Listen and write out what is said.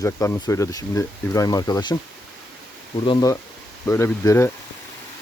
Olacaklarını söyledi şimdi İbrahim arkadaşım. Buradan da böyle bir dere.